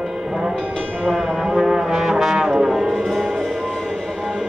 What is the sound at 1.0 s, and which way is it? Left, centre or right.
Music, centre.